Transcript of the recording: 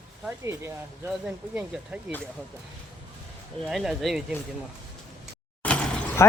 થાકી રહ્યા, જદન પૂગ્યા કે થાકી રહ્યા હતા. હવે હાલ્યા જઈએ ધીમે ધીમે.